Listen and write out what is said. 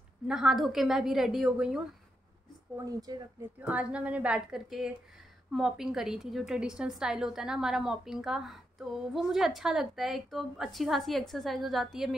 नहा धो के मैं भी रेडी हो गई हूँ, इसको नीचे रख लेती हूँ। आज ना मैंने बैठ करके मॉपिंग करी थी, जो ट्रेडिशनल स्टाइल होता है ना हमारा मॉपिंग का, तो वो मुझे अच्छा लगता है। एक तो अच्छी खासी एक्सरसाइज हो जाती है।